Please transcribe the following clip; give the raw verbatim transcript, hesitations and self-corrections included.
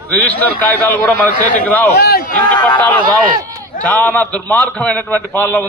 Register కాగితాలు కూడా మన చేతికి రావు, ఇంటి పట్టాలు రావు. చాలా దుర్మార్గమైనటువంటి పాలన.